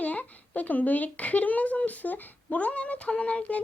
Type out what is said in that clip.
Bakın böyle kırmızımsı. Buralara tam olarak ne